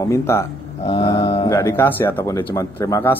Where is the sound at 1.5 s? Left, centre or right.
Centre.